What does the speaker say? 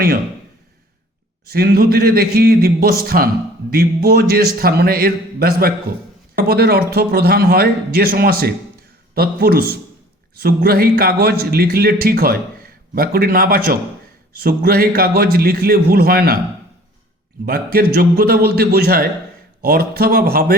সিন্ধু তীরে দেখি দিব্যস্থান, দিব্য যে স্থান মানে এর ব্যাসবাক্য। পদের অর্থ প্রধান হয় যে সমাসে, তৎপুরুষ। সুগ্রাহী কাগজ লিখলে ঠিক হয়, বাক্যটি নাবাচক। সুগ্রাহী কাগজ লিখলে ভুল হয় না। বাক্যের যোগ্যতা বলতে বোঝায় অর্থ বা ভাবে।